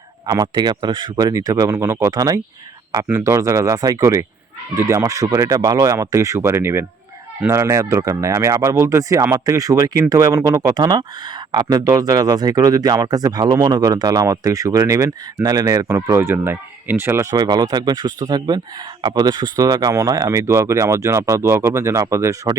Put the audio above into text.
আমার থেকে আপনারা সুপারি নিতে হবে এমন কোনো কথা নাই। আপনি 10 জায়গা যাচাই করে যদি আমার সুপারিটা ভালো হয় আমার থেকে সুপারি নেবেন, নাহলে নেওয়ার দরকার নাই। আমি আবার বলতেছি, আমার থেকে সুপারি কিনতে হবে এমন কোনো কথা না। আপনি 10 জায়গা যাচাই করে যদি আমার কাছে ভালো মনে করেন তাহলে আমার থেকে সুপারি নেবেন, নাহলে নেওয়ার কোনো প্রয়োজন নাই। ইনশাল্লাহ সবাই ভালো থাকবেন, সুস্থ থাকবেন। আপনাদের সুস্থতা কামনায় আমি দোয়া করি, আমার জন্য আপনারা দোয়া করবেন যেন আপনাদের সঠিক।